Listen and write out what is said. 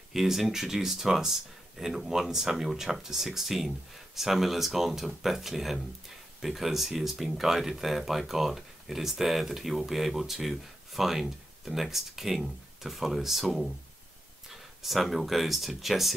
He is introduced to us in 1 Samuel chapter 16. Samuel has gone to Bethlehem because he has been guided there by God. It is there that he will be able to find the next king to follow Saul. Samuel goes to Jesse.